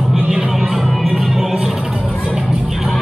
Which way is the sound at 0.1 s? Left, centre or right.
Centre.